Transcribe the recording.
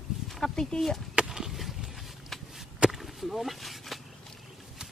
Kaptui tui yo. Mo ma.